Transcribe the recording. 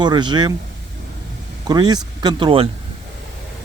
Режим, круїз-контроль.